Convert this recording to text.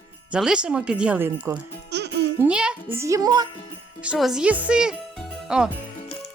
Залишимо під ялинку. Ні, з'їмо. Що, з'їси? О.